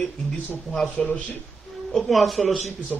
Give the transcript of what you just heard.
In this Open House Fellowship. Open House Fellowship is